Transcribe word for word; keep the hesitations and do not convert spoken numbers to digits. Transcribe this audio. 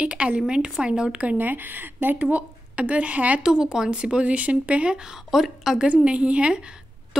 एक element find out करना है दैट वो अगर है तो वो कौन सी पोजीशन पे है और अगर नहीं है।